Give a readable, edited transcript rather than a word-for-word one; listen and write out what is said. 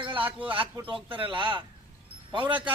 ಹಾಕ್ಬಿಟ್ಟು ಹೋಗ್ತಾರಲ್ಲ ಪೌರ.